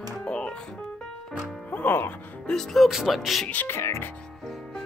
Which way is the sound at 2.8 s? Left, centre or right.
Centre.